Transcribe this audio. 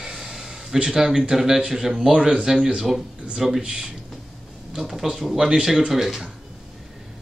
Wyczytałem w internecie, że może ze mnie zrobić no po prostu ładniejszego człowieka.